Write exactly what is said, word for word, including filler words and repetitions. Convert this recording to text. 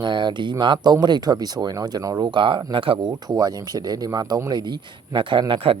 အဲဒီမှာသုံးပရိတ်ထွက်ပြီဆိုရင်တော့ကျွန်တော်တို့ကနက္ခတ်ကိုထိုးရခြင်းဖြစ်တယ်ဒီမှာသုံးပရိတ်ဒီနက္ခတ်နက္ခတ်။